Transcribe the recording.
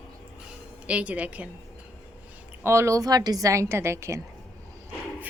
এই যে দেখেন, অল ওভার ডিজাইনটা দেখেন।